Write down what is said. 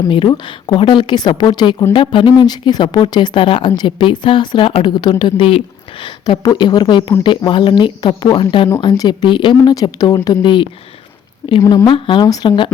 మీరు కోడలికి సపోర్ట్ చేయకుండా పని మనిషికి సపోర్ట్ చేస్తారా అని చెప్పి సహస్ర అడుగుతుంటుంది. తప్పు ఎవరి వైపు ఉంటే వాళ్ళని తప్పు అంటాను అని చెప్పి ఏమన్నా చెప్తూ ఉంటుంది. ఏమనమ్మా అనవసరంగా.